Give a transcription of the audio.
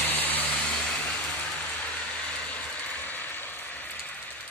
(no speech)